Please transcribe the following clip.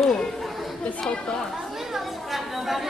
This whole class.